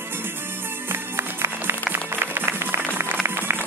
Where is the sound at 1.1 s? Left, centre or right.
Right.